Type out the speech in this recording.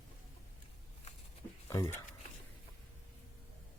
아이고야.